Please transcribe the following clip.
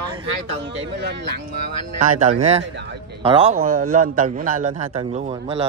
2 tuần chị mới lên lần mà anh. 2 tuần á. Hồi đó còn lên tuần, bữa nay lên 2 tuần luôn rồi mới lên.